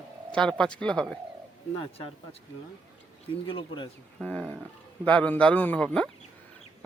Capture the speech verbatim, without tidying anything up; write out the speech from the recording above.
চার পাঁচ কিলো হবে। না, চার পাঁচ কিলো না, তিন কিলো উপরে আছে। হ্যাঁ, দারুণ দারুণ অনুভব না?